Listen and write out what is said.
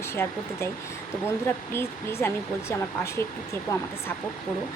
Share করতে চাই। তো বন্ধুরা, প্লিজ প্লিজ আমি বলছি, আমার পাশে একটু থেকো, আমাকে সাপোর্ট করো।